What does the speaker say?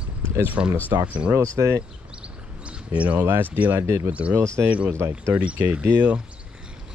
It's from the stocks and real estate. You know, last deal I did with the real estate was like 30K deal.